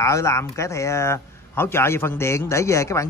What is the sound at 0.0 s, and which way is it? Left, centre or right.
A man's voice, centre.